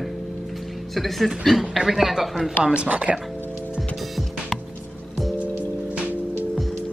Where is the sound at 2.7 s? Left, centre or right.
Right.